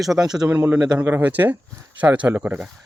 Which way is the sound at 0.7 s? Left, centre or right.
Centre.